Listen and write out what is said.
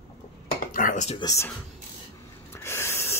All right, let's do this.